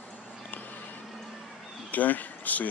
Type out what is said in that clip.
Okay, see